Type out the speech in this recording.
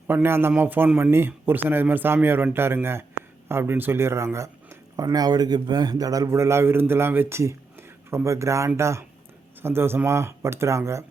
உடனே அந்த அம்மா ஃபோன் பண்ணி புருஷனை இது மாதிரி சாமியார் வந்துட்டாருங்க அப்படின்னு சொல்லிடுறாங்க. உடனே அவருக்கு தடல் புடலாக விருந்தெல்லாம் வச்சு ரொம்ப கிராண்டாக சந்தோஷமாக படுத்துகிறாங்க.